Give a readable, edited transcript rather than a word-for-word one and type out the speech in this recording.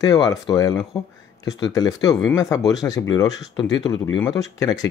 Αυτοέλεγχο και στο τελευταίο βήμα θα μπορείς να συμπληρώσεις τον τίτλο του λήμματος και να ξεκινήσεις.